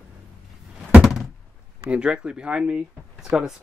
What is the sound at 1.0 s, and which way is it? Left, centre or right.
Thunk, centre.